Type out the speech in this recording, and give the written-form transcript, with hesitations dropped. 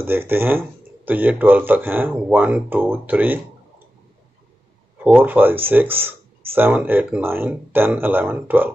देखते हैं तो ये 12 तक हैं, 1 2 3 4 5 6 7 8 9 10 11 12।